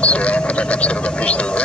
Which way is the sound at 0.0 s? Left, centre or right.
Left.